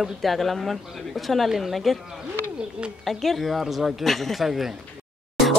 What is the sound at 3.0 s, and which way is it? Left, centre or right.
Speech, centre.